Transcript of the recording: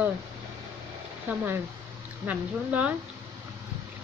Xong rồi nằm xuống đó.